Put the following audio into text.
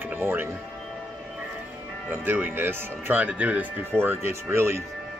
In the morning. I'm doing this. I'm trying to do this before it gets really